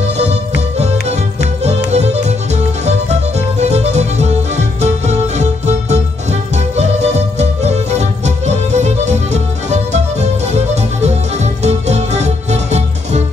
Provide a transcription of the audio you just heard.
(no speech)